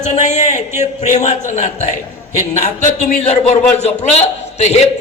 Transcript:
नाही आहे, ते प्रेमाचं नातं आहे. हे नातं तुम्ही जर बरोबर जपलं तर हे.